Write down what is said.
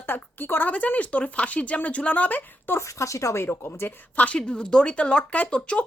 কি করা হবে জানিস? তোর ফাঁসির যেমন ঝুলানো হবে, তোর ফাঁসিটা হবে এরকম যে ফাঁসির দড়িতে লটকায় তোর চোখ।